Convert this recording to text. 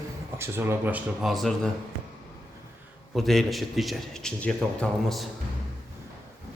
Aksesuarlar quraşdırılıb hazırdır. Burada yerləşir digər ikinci yataq otağımız.